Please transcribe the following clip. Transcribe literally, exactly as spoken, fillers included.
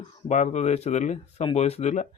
ಭಾರತ ದೇಶದಲ್ಲಿ ಸಂಭವಿಸುವುದಿಲ್ಲ.